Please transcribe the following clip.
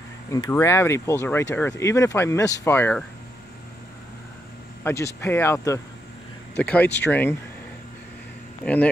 And gravity pulls it right to earth. Even if I misfire, I just pay out the kite string and the